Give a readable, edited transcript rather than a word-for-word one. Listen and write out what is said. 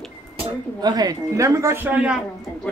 Okay, let me go show y'all.